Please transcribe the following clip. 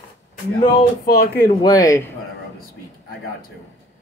No fucking way. Whatever, I'll just speak. I got to.